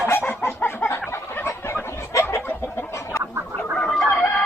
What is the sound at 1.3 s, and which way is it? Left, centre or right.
Fowl, left.